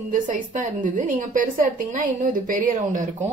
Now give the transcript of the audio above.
இந்த சைஸ் தான் இருந்தது. நீங்க பெருசா எடுத்தீங்கன்னா இன்னும் இது பெரிய ரவுண்டா இருக்கும்.